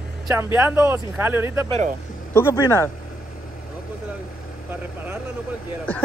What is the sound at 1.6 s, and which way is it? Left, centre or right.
Speech, right.